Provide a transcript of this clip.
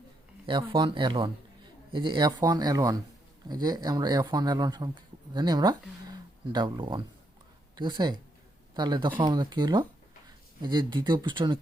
F1 L1। এই যে F1 L1, এই যে আমরা F1 L1 সমান কি জানি আমরা? W1, ঠিক আছে? তাহলে দেখো, আমাদের কী হলো? এই যে দ্বিতীয় পিস্টনে।